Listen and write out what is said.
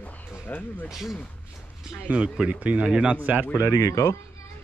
They look pretty clean. You're not sad for letting it go?